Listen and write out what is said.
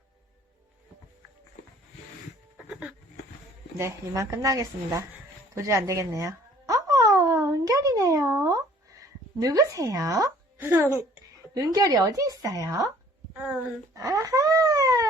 네, 이만 끝나겠습니다. 도저히 안 되겠네요. 은결이네요. 누구세요? 은결이 어디 있어요? 아하!